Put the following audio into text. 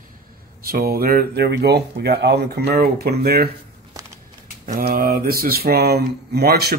So there we go. We got Alvin Kamara. We'll put him there. This is from Mark.